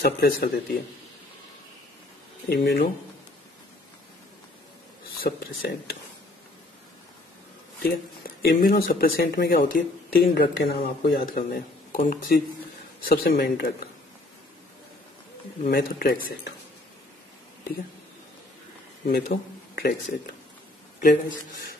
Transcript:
Suppress कर देती है, इम्यूनो सप्रेसेंट, ठीक है। इम्यूनो सप्रेसेंट में क्या होती है, तीन ड्रग के नाम आपको याद करने हैं। कौन सी सबसे main drug? Methotrexate, ठीक है, methotrexate. Clear guys?